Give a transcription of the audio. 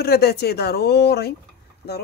براداتي ضروري.